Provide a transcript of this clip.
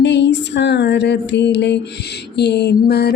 சாரத்திலே ஏன்.